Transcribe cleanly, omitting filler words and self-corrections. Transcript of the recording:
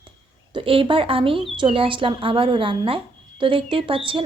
তো এইবার আমি চলে আসলাম আবারও রান্নায়। তো দেখতেই পাচ্ছেন।